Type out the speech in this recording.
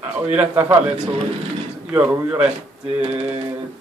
Och i detta fallet så gör hon ju rätt.